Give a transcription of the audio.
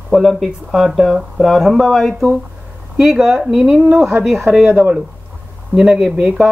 Olympics ಆಟ ಪ್ರಾರಂಭವಾಯಿತು. ಈಗ ನೀನಿನ್ನೂ ಹದಿಹರೆಯದವಳು. ನಿನಗೆ.